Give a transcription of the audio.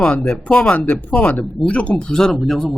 안 돼. 포함 안 돼. 포함 안 돼. 무조건 부사는 문장성분.